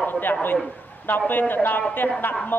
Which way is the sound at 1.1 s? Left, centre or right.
Left.